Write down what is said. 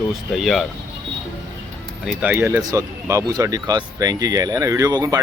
Toast तयार. आणि ताई आल्या स्वतः बाबूसाठी खास फ्रँकी घ्यायला आहे ना. व्हिडिओ बघून.